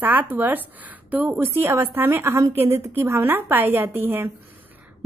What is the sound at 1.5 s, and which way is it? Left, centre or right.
A woman's voice, right.